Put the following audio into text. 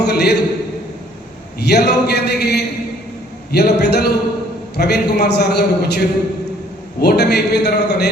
లేదు. ఇవాళ ఇంకేందుకు, ఇవాళ పెద్దలు ప్రవీణ్ కుమార్ సార్ గారు వచ్చారు. ఓటమి అయిపోయిన తర్వాత నేను.